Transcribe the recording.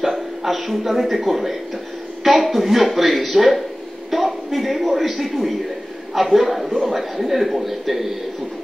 Assolutamente corretta. Tot vi ho preso, tot vi devo restituire, abbonandolo magari nelle bollette future.